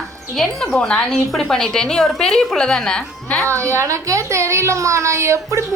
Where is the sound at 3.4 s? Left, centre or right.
Right.